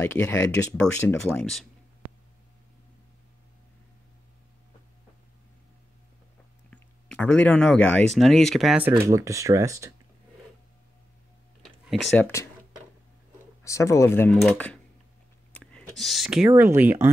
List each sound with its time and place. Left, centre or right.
0.0 s speech: centre
6.7 s speech: centre
11.6 s a sound: centre
13.7 s speech: centre
15.5 s a sound: centre
16.0 s speech: centre